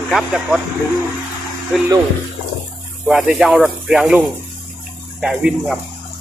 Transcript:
ครับจะกดดึง ขึ้นลุง เพื่อที่จะเอารถเครื่องลุง แต่วินครับ